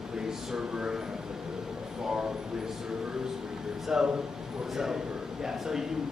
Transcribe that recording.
Blaze server have like a farm of Blaze servers where you're So yeah, so you.